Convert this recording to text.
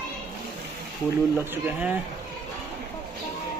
फूल वूल लग चुके हैं।